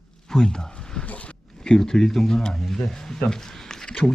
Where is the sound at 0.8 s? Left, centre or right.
Left.